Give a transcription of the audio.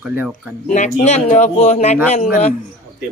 ก็แล้วกัน หนักเงินเนาะปู่ หนักเงินเนาะ หนักเงิน เต็